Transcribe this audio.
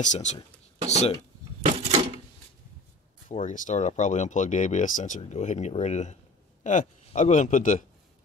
Sensor. So before I get started, I'll probably unplug the ABS sensor and go ahead and get ready to. I'll go ahead and put the